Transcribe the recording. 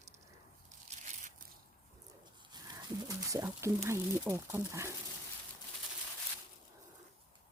เดี๋ยวสิเอากิ่งไม้นี่ออกก่อนค่ะ